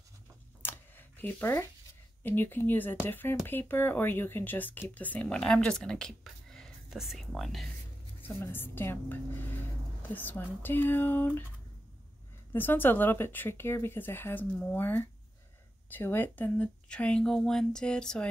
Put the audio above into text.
Paper, and you can use a different paper or you can just keep the same one. I'm just going to keep the same one. So I'm going to stamp this one down. This one's a little bit trickier because it has more to it than the triangle one did, so I